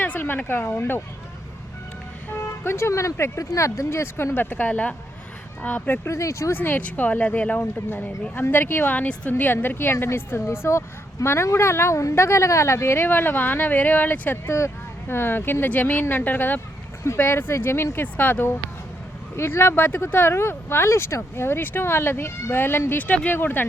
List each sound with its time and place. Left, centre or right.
0.0 s speech: left
2.6 s speech: left
4.4 s speech: left
6.1 s speech: left
6.5 s speech: left
17.9 s speech: left
19.4 s speech: left